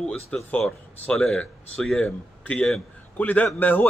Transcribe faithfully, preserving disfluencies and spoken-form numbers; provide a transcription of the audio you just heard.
استغفار، صلاة، صيام، قيام، كل ده ما هو.